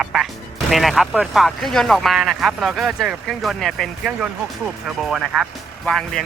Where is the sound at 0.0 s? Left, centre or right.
Centre.